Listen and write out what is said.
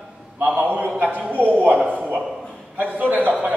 Mama huyo wakati huo huo anafua. Kazi zote anaweza kufanya.